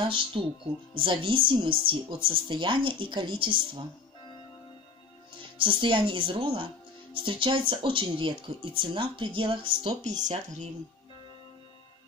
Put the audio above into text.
Штуку, в зависимости от состояния и количества. В состоянии из ролла встречается очень редко, и цена в пределах 150 гривен.